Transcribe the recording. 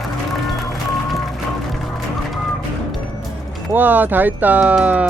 와, 다 했다.